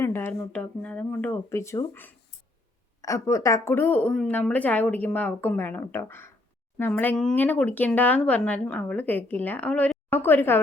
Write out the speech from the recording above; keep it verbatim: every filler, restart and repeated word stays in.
ഉണ്ടായിരുന്നു കേട്ടോ. പിന്നെ അതും കൊണ്ട് ഒപ്പിച്ചു. അപ്പോൾ തക്കുടു നമ്മൾ ചായ കുടിക്കുമ്പോൾ അവൾക്കും വേണം കേട്ടോ. നമ്മളെങ്ങനെ കുടിക്കണ്ടെന്ന് പറഞ്ഞാലും അവൾ കേൾക്കില്ല. അവളൊരു അവൾക്കൊരു.